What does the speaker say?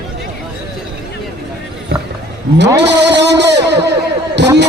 మూడవ రౌండ్ 9.